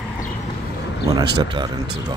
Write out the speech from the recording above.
When I stepped out into the